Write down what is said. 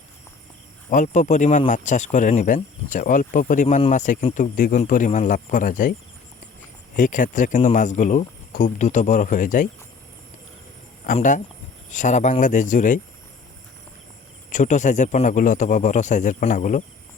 অল্প পরিমাণ মাছ চাষ করে নেবেন, যে অল্প পরিমাণ মাছে কিন্তু দ্বিগুণ পরিমাণ লাভ করা যায়। এই ক্ষেত্রে কিন্তু মাছগুলো খুব দ্রুত বড় হয়ে যায়। আমরা সারা বাংলাদেশ জুড়েই ছোটো সাইজের পোনাগুলো অথবা বড় সাইজের পোনাগুলো।